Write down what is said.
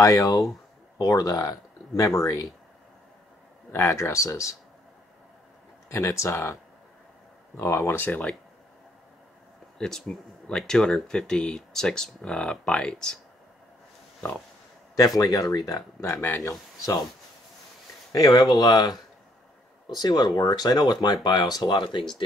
I/O or the memory addresses. And it's, oh, I want to say like, it's like 256 bytes. So definitely got to read that manual. So anyway, we'll see what works. I know with my BIOS, a lot of things